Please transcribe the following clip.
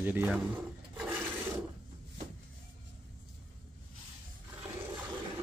Jadi yang.